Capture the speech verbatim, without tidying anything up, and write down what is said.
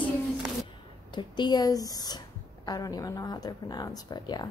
Tortillas. I don't even know how they're pronounced, but yeah.